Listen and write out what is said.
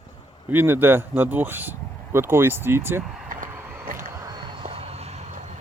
Він іде на двохквитковій стійці.